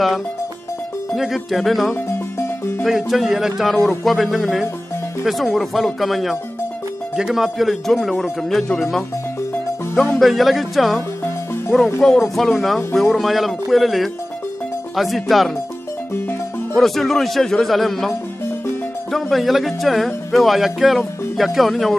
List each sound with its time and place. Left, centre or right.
1.1 s speech: centre
2.0 s music: left
2.8 s speech: centre
16.7 s speech: centre
19.1 s speech: centre